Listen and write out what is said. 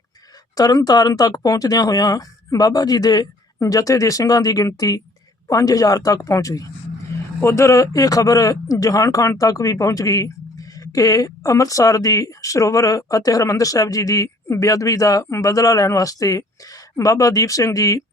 ترن تارن تک پہنچدیاں ہویاں بابا جی دے جتھے دے سنگھاں دی گنتی 5000 تک پہنچ گئی۔ ادھر ایہہ خبر جہان خان تک وی پہنچ گئی کہ امرتسر دی سروور اتے ہرمندر صاحب جی دی بے ادبی دا بدلہ لین واسطے بابا دیپ سنگھ جی۔